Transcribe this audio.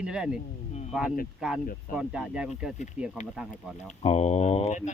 นี่แหละนี่ ก่อนจะยายกองแก้วติดเตียงเขามาตั้งให้ก่อนแล้ว อ๋อ